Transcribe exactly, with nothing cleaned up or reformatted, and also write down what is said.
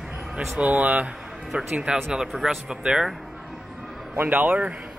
Nice little uh, thirteen thousand dollar Progressive up there. One dollar.